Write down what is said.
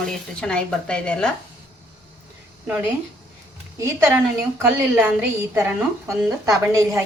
ನೋಡಿ, ಎಷ್ಟು ಚೆನ್ನಾಗಿ ಬರ್ತಾ ಇದೆ ಅಲ್ಲ. ನೋಡಿ, ಈ ಥರನೂ ನೀವು ಕಲ್ಲಿಲ್ಲ ಅಂದರೆ ಈ ಥರನೂ ಒಂದು ತಾಬಂಡೆಯಲ್ಲಿ ಹಾಕಿ.